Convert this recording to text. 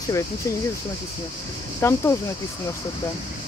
Ничего не вижу, что написано. Там тоже написано что-то.